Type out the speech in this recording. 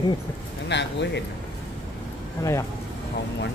ตั้งนานกูก็เห็นนะ อะไรอ่ะ ของม้วน